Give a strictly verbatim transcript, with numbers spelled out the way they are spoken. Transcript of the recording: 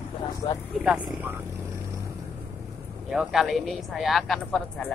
Buat kita semua. Yo, kali ini saya akan perjalanan.